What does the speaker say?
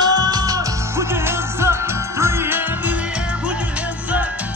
Put your hands up, three hands in the air, put your hands up.